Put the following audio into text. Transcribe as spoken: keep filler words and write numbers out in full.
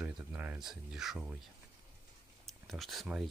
Этот нравится, дешевый. Так что смотрите.